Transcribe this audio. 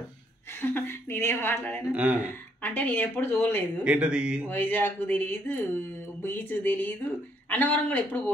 నేనేం మాట్లాడాను అంటే నేను ఎప్పుడు చూడలేదు. ఏంటది? వైజాగ్ తెలియదు, బీచ్ తెలియదు, అన్నవరం కూడా ఎప్పుడు.